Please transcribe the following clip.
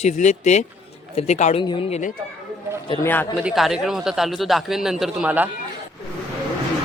शिजलेत ते, तर ते काढून घेऊन गेलेत. तर मी आतमध्ये कार्यक्रम होता चालू, तो दाखवेन नंतर तुम्हाला.